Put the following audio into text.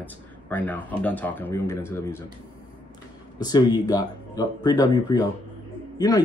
Right now, I'm done talking. We gonna get into the music. Let's see what you got. Yep, pre-W, pre-O. You know.